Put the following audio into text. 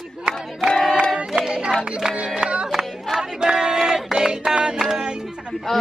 Happy birthday, happy birthday, happy birthday, Nanay.